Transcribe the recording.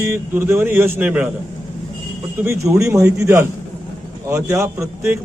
दुर्दैवाने यश नाही मिळालं. पण तुम्ही जेवढी माहिती द्याल त्या प्रत्येक.